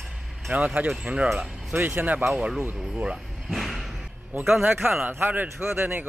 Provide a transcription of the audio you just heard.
然后他就停这儿了，所以现在把我路堵住了。我刚才看了他这车的那个。